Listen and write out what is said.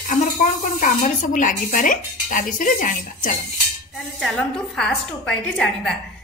ଆମର କ'ଣ କ'ଣ କାମରେ ସବୁ ଲାଗିପାରେ ତା ବିଷୟରେ ଜାଣିବା। ଚାଲନ୍ତୁ ତାହେଲେ, ଚାଲନ୍ତୁ ଫାଷ୍ଟ ଉପାୟଟି ଜାଣିବା।